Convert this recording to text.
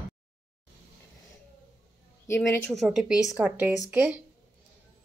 ये मैंने छोटे छोटे पीस काटे इसके।